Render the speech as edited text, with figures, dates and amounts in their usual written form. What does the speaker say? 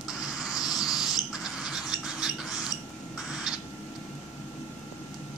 (no speech)